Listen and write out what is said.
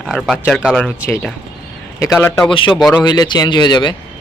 আর বাচ্চার কালার হচ্ছে এইটা। এই কালারটা অবশ্য বড় হইলে চেঞ্জ হয়ে যাবে।